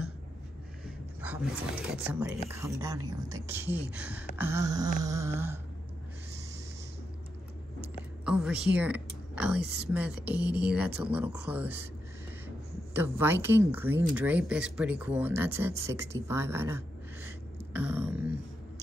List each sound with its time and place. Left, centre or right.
0.8 s a sound: centre
1.9 s a woman's voice: centre
8.3 s speech: centre
9.6 s a woman's voice: right
9.9 s speech: centre
12.9 s a woman's voice: centre